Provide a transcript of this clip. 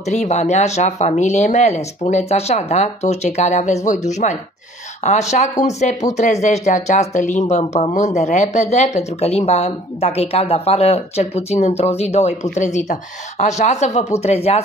Împotriva mea și a familiei mele. Spuneți așa, da? Toți cei care aveți voi dușmani. Așa cum se putrezește această limbă în pământ de repede, pentru că limba, dacă e cald afară, cel puțin într-o zi, două e putrezită. Așa să vă putrezească.